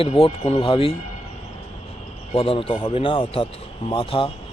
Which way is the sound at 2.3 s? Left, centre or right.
Left.